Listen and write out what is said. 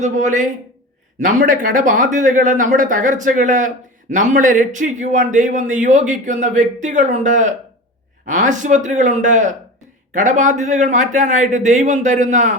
അതുപോലെ നമ്മുടെ കടബാധ്യതകൾ, നമ്മുടെ തകർച്ചകൾ നമ്മളെ രക്ഷിക്കുവാൻ ദൈവം നിയോഗിക്കുന്ന വ്യക്തികളുണ്ട്, ആശുപത്രികളുണ്ട്. കടബാധ്യതകൾ മാറ്റാനായിട്ട് ദൈവം തരുന്ന